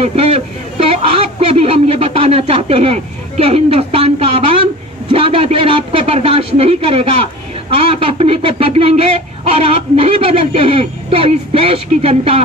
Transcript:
थे। तो आपको भी हम ये बताना चाहते हैं कि हिंदुस्तान का आवाम ज्यादा देर आपको बर्दाश्त नहीं करेगा। आप अपने को बदलेंगे और आप नहीं बदलते हैं तो इस देश की जनता।